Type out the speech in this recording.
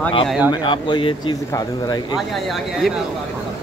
आपको ये चीज़ दिखा दूँ ज़रा एक। ये भी।